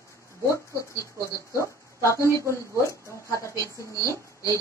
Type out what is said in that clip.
Board কর্তৃক প্রদত্ত প্রাথমিক গণিত বই এবং খাতা পেন্সিল নিয়ে রেডি।